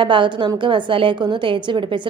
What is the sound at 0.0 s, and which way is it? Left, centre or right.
A woman's voice, centre.